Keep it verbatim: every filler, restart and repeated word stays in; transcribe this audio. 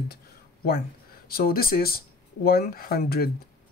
one. So this is one hundred.